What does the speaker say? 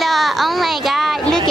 Oh my god, look.